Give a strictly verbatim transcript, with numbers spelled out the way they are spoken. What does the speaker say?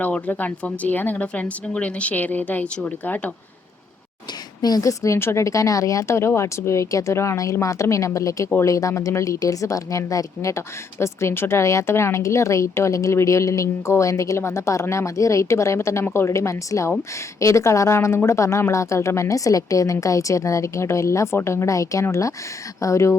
Order confirm ചെയ്യുക. നിങ്ങളുടെ ഫ്രണ്ട്സിനും കൂടി ഒന്ന് ഷെയർ ചെയ്ത് അയച്ചു കൊടുക്കുക കേട്ടോ. നിങ്ങൾക്ക് സ്ക്രീൻഷോട്ട് എടുക്കാൻ അറിയാത്തവരോ വാട്സപ്പ് ഉപയോഗിക്കാത്തവരോ ആണെങ്കിൽ മാത്രം ഈ നമ്പറിലേക്ക് കോൾ ചെയ്താൽ മതി. നമ്മൾ ഡീറ്റെയിൽസ് പറഞ്ഞു തരുന്നതായിരിക്കും കേട്ടോ. അപ്പോൾ സ്ക്രീൻഷോട്ട് അറിയാത്തവരാണെങ്കിൽ റേറ്റോ അല്ലെങ്കിൽ വീഡിയോയിൽ ലിങ്കോ എന്തെങ്കിലും വന്ന് പറഞ്ഞാൽ മതി. റേറ്റ് പറയുമ്പോൾ തന്നെ നമുക്ക് ഓൾറെഡി മനസ്സിലാവും. ഏത് കളറാണെന്നും കൂടെ പറഞ്ഞാൽ നമ്മൾ ആ കളർ തന്നെ സെലക്ട് ചെയ്ത് നിങ്ങൾക്ക് അയച്ചു തരുന്നതായിരിക്കും കേട്ടോ. എല്ലാ ഫോട്ടോയും കൂടെ അയക്കാനുള്ള ഒരു.